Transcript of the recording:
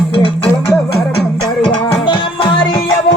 குழந்தை வரமும் தருவார். மாரியவும்.